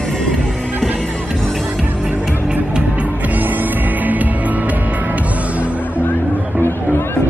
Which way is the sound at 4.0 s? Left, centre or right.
Right.